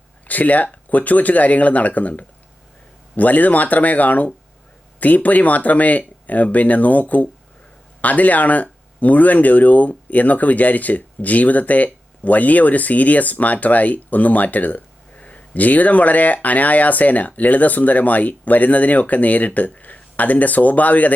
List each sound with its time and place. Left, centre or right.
0.3 s speech: left